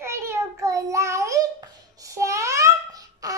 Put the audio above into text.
Video को like, share.